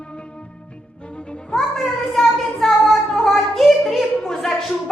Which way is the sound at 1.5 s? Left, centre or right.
Centre.